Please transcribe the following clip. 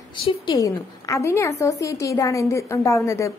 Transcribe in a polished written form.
Shift ചെയ്യുന്നു. അതിനെ associate ചെയ്താണ് എന്ത് ഉണ്ടാവുന്നത്?